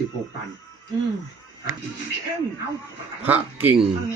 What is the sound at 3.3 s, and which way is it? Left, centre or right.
Speech, centre.